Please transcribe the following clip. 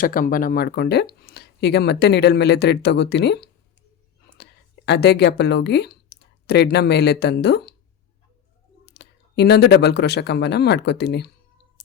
ಕಂಬನ ಮಾಡಿಕೊಂಡೆ. ಈಗ ಮತ್ತೆ ನೀಡಲ್ ಮೇಲೆ ಥ್ರೆಡ್ ತಗೋತೀನಿ. ಅದೇ ಗ್ಯಾಪಲ್ಲಿ ಹೋಗಿ ಥ್ರೆಡ್ನ ಮೇಲೆ ತಂದು ಇನ್ನೊಂದು ಡಬಲ್ ಕ್ರೋಶ ಕಂಬನ ಮಾಡ್ಕೋತೀನಿ.